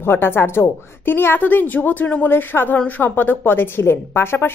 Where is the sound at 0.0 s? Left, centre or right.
Left.